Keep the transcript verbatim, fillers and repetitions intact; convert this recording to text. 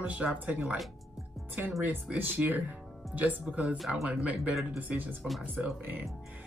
You I've taken like ten risks this year just because I wanted to make better decisions for myself, and